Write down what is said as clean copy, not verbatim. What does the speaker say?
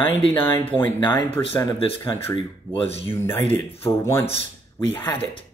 99.9% of this country was united. For once, we had it.